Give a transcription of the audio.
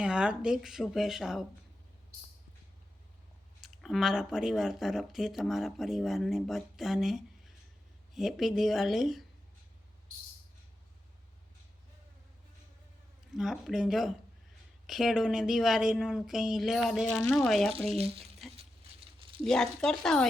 હાર્દિક શુભેચ્છાઓ. અમારા પરિવાર તરફથી તમારા પરિવારને બધાને હેપી દિવાળી. આપણે જો ખેડૂને દિવાળીનું કંઈ લેવા દેવા ન હોય, આપણે યાદ કરતા હોય.